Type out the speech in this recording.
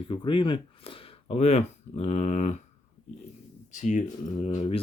України, але ці